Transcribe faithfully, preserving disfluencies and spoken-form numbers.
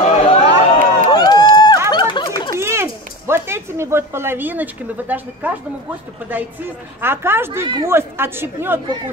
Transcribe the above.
А вот теперь вот этими вот половиночками вы должны к каждому гостю подойти, а каждый гость отщипнет по кусочку.